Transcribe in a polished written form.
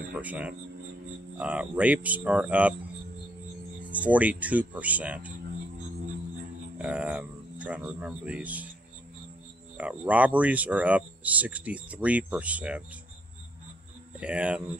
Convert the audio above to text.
Rapes are up 42%. I'm trying to remember these. Robberies are up 63%. And